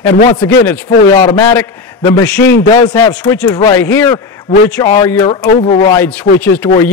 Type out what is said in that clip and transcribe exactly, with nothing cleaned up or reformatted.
And once again, it's fully automatic. The machine does have switches right here, which are your override switches to where you